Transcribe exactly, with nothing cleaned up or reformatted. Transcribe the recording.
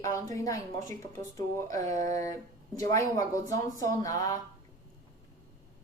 Alantoina i mocznik po prostu e, działają łagodząco na